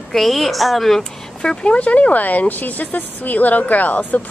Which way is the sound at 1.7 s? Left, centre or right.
Left.